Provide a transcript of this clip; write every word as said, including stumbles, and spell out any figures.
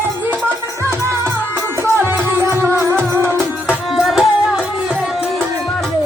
জীবন খারাপ করিয়া যারে আমি একেবারে।